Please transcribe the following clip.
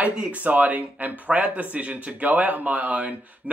Made the exciting and proud decision to go out on my own.